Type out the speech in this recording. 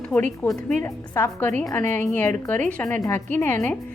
થોડી કોથમીર સાફ કરી અને અહીં એડ કરીશ અને ઢાંકીને એને.